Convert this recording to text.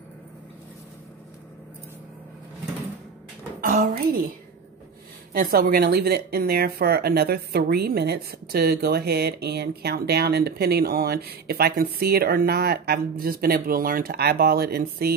Alrighty. And so we're going to leave it in there for another 3 minutes to go ahead and count down. And depending on if I can see it or not, I've just been able to learn to eyeball it and see.